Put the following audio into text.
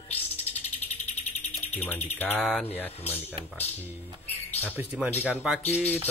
Dimandikan ya, dimandikan pagi. Habis dimandikan pagi.